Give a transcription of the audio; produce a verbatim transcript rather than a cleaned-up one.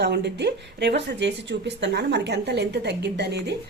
ఉండిద్ది. రివర్స్ చేసి చూపిస్తున్నాను మనకి ఎంత లెంత్ తగ్గిద్ది అనేది.